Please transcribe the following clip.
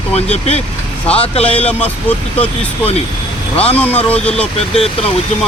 అని చెప్పి చాకలి ఐలమ్మ స్ఫూర్తితో తీసుకొని రానున్న రోజుల్లో పెద్ద ఎత్తున ఉద్యమ.